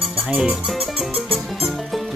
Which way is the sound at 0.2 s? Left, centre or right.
Centre.